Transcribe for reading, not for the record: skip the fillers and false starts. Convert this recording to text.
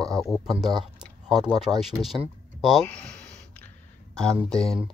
Open the hot water isolation valve and then